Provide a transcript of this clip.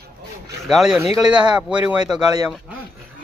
ગાળિયો નીકળી જાય આ પોર્યું હોય તો ગાળિયામાં.